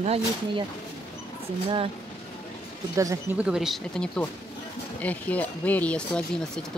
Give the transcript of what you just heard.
Цена ихняя, цена, тут даже не выговоришь, это не то. Эхеверия 111, это.